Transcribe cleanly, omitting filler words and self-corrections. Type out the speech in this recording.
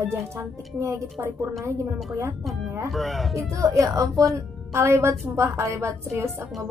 Wajah cantiknya gitu, paripurnanya gimana mau kelihatan ya. Itu ya ampun, alay banget, sumpah alay banget, serius aku nggak.